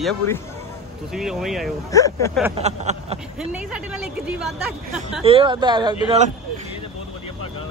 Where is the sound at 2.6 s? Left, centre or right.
Centre.